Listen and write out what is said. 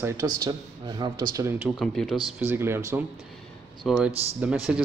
I tested. I have tested in two computers physically also. So it's the message.